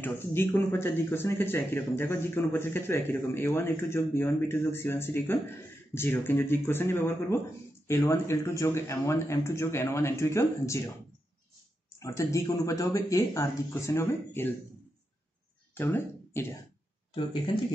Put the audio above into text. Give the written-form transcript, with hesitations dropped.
দিক অনুপাত আর দিক কোসাইনের ক্ষেত্রে একই রকম। দেখো, দিক অনুপাতের ক্ষেত্রে একই রকম, a1 a2 যোগ b1 b2 যোগ c1 c2 equal 0। কিন্তু দিক কোসাইনে ব্যবহার করবো L1 L2 যোগ M1 M2 যোগ N1 N2 equal 0। অর্থাৎ দিক অনুপাতে হবে এ আর দিক কোসাইনে হবে এল। তাহলে এটা তো এখান থেকে।